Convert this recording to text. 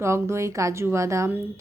টক দই, কাজু বাদাম।